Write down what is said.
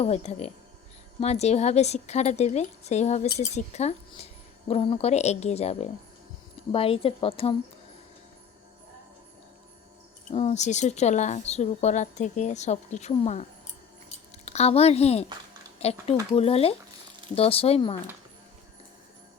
হয়ে থাকে। মা যেভাবে শিক্ষাটা দেবে সেইভাবে সে শিক্ষা গ্রহণ করে এগিয়ে যাবে। বাড়িতে প্রথম শিশু চলা শুরু করার থেকে সব কিছু মা। আবার হ্যাঁ, একটু ভুল হলে দোষ হয় মা।